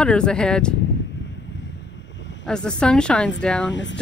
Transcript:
Waters ahead. As the sun shines down, it's